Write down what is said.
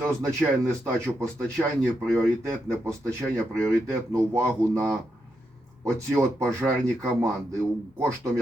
Означає нестачу постачання, пріоритетне постачання, пріоритетну увагу на оці от пожарні команди. Коштом.